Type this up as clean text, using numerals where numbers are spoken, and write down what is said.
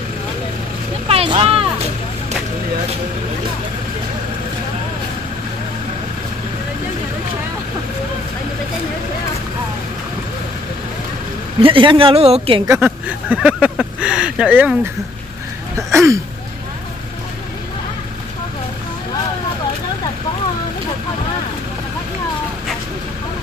Nhớ em ra lúc ở kiện cơ. Nhớ em.